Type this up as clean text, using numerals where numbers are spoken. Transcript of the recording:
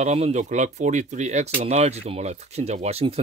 사람은 저 글락 43X가 나을지도 몰라요. 특히 이제 워싱턴.